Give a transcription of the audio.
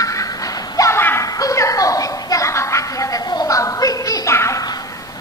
You'll have, who'd have thought it? You'll have her back here before the week is out.